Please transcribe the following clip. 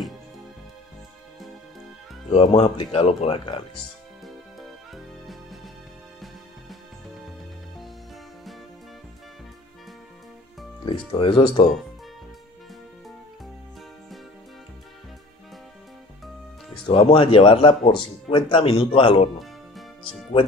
Y vamos a aplicarlo por acá, listo. Listo, eso es todo. Listo, vamos a llevarla por 50 minutos al horno. 50.